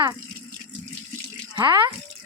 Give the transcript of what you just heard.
হ্যাঁ।